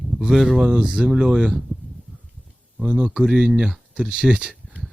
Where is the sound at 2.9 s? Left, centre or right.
Right.